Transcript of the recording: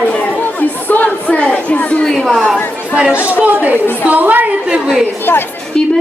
І сонце, і злива, перешкоди здолаєте ви. І